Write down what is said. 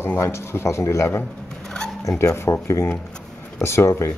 2009 to 2011, and therefore giving a survey.